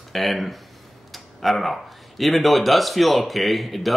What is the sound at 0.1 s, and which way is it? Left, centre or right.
Speech, centre.